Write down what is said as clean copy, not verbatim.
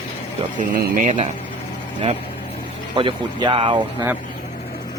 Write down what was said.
เกือบถึง1 เมตรนะครับ ก็จะขุดยาวนะครับ